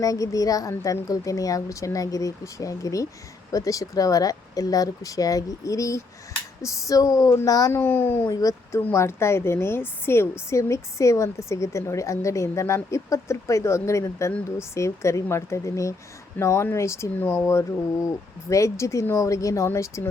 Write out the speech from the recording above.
ಚೆನ್ನಾಗಿದ್ದೀರಾ ಅಂತ ಅಂದ್ಕೊಳ್ತೇನೆ. ಯಾವಾಗಲೂ ಚೆನ್ನಾಗಿರಿ, ಖುಷಿಯಾಗಿರಿ. ಇವತ್ತು ಶುಕ್ರವಾರ, ಎಲ್ಲರೂ ಖುಷಿಯಾಗಿ ಇರಿ. ಸೊ ನಾನು ಇವತ್ತು ಮಾಡ್ತಾ ಇದ್ದೇನೆ save mix save ಅಂತ ಸಿಗುತ್ತೆ ನೋಡಿ ಅಂಗಡಿಯಿಂದ. ನಾನು 20 ರೂಪಾಯಿದು ಅಂಗಡಿಯಿಂದ ತಂದು ಸೇವ್ ಕರಿ ಮಾಡ್ತಾಯಿದ್ದೀನಿ. Non veg ತಿನ್ನುವವರು, veg ತಿನ್ನುವವರಿಗೆ non veg ತಿನ್ನೋ.